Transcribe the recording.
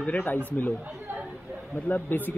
Favourite ice Milo, मतलब basically.